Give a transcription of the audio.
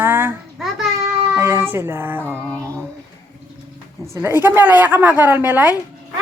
Bye-bye. Ayan sila, oh. Ayan sila. Ika, Melay, e ka mag-aral, Melay?